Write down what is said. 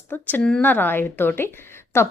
చిన్న రాయితోటి.